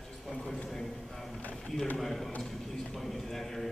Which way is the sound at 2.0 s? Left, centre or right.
Centre.